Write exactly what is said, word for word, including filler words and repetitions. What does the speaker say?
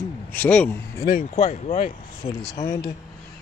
Something. It ain't quite right for this Honda.